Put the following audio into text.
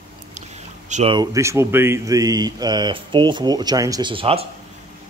So this will be the fourth water change this has had.